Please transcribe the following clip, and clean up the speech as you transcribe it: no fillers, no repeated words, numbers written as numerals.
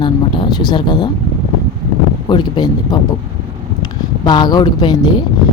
అనమాట. చూసారు కదా, ఉడికిపోయింది పప్పు, బాగా ఉడికిపోయింది.